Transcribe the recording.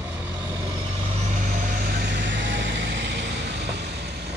(no speech)